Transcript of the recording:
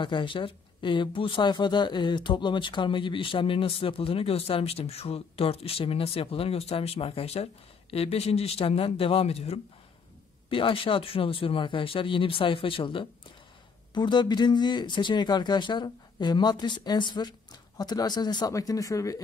Arkadaşlar, bu sayfada toplama, çıkarma gibi işlemlerin nasıl yapıldığını göstermiştim. Şu 4 işlemin nasıl yapıldığını göstermiştim arkadaşlar. 5. işlemden devam ediyorum. Bir aşağı tuşuna basıyorum arkadaşlar. Yeni bir sayfa açıldı. Burada birinci seçenek arkadaşlar, Matrix Answer. Hatırlarsanız hesap makinesinde şöyle bir